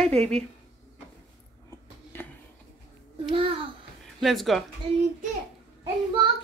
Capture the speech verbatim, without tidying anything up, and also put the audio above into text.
Hi, baby. Wow. Let's go. And and walk.